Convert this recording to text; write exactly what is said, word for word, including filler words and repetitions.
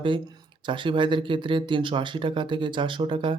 চাষি ভাইদের ক্ষেত্রে তিনশো আশি টাকা থেকে চারশো টাকা।